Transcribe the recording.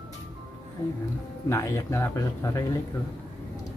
Ayun, naiyak na lang ako sa sarili ko.